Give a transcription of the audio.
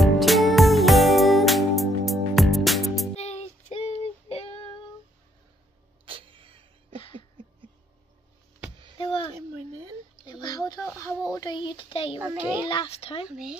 To you. To you. Noah, Good morning. Noah, how old are you today? You were 3 last time.